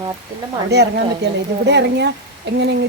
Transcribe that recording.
അവിടെ ഇറങ്ങാൻ പറ്റിയല്ല. ഇതിവിടെ ഇറങ്ങിയാൽ എങ്ങനെ?